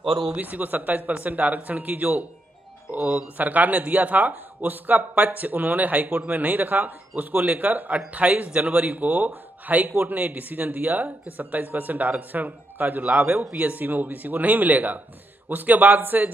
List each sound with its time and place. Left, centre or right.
0.4 s speech: right
2.9 s speech: right
3.4 s speech: right
8.2 s speech: right
8.6 s speech: right